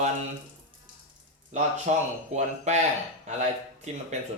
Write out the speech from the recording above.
น ลอดช่องกวนแป้งอะไรที่มันเป็นส่วน